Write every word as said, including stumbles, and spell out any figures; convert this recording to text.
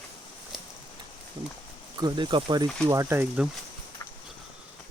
कडे कपारीची वाट आहे एकदम.